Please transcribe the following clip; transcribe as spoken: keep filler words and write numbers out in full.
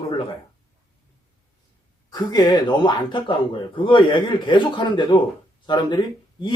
흘러가요. 그게 너무 안타까운 거예요. 그거 얘기를 계속 하는데도 사람들이 이